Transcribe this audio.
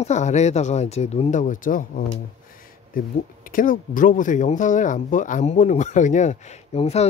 항상 아래에다가 이제 놓는다고 했죠. 근데 뭐, 계속 물어보세요. 영상을 안 보는 거야. 그냥 영상.